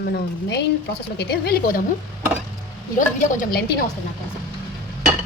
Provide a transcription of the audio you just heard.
మనం మెయిన్ ప్రాసెస్లోకి అయితే వెళ్ళిపోదాము. ఈరోజు వీడియో కొంచెం లెంతీనే వస్తుంది నాకు తెలిసి.